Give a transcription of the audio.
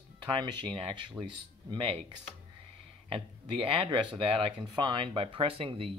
TimeMachine actually makes. And the address of that I can find by pressing the